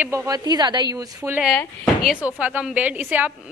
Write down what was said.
ये बहुत ही ज़्यादा यूज़फुल है ये sofa cum bed. इसे आप